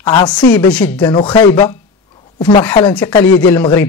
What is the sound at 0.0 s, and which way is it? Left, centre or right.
Speech, centre.